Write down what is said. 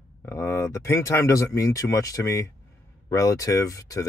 The ping time doesn't mean too much to me relative to